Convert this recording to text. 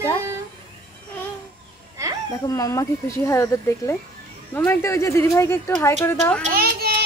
দেখো মাম্মা কি খুশি হয় ওদের দেখলে। মাম্মা একটু ওই যে দিদিভাইকে একটু হাই করে দাও।